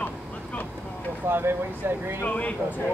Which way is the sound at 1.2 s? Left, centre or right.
Right.